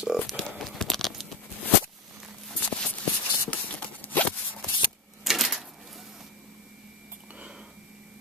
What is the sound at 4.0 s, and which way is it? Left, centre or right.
Zipper, left.